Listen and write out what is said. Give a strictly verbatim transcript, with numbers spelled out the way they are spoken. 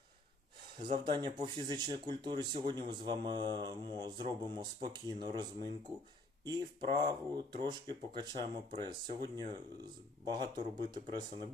Завдання по фізичній культурі. Сьогодні ми з вами зробимо спокійно розминку і вправу трошки покачаємо прес. Сьогодні багато робити пресу не